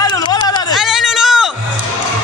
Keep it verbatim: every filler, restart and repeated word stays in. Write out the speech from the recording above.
Allez, Lolo, allez, allez. Allez Lolo.